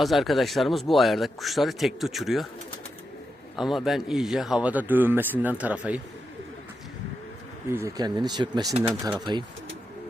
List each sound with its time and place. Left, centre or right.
0.0 s speech: centre
3.5 s speech: centre
7.7 s speech: centre